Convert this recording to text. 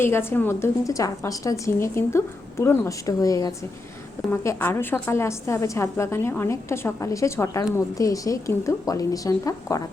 এই গাছের মধ্যেও কিন্তু 4-5টা ঝিঙে কিন্তু পুরো নষ্ট হয়ে গেছে। আমাকে আরও সকালে আসতে হবে ছাদ বাগানে, অনেকটা সকালে এসে 6টার মধ্যে এসেই কিন্তু পলিনেশনটা করাতে।